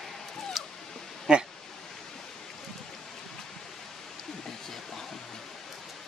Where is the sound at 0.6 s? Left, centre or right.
Centre.